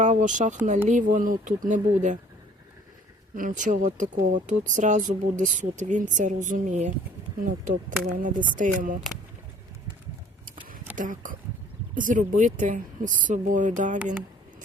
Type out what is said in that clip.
Шаг наліво, ну тут не буде нічого такого. Тут зразу буде суд, він це розуміє. Ну, тобто ви не дасте йому так зробити з собою, да, він.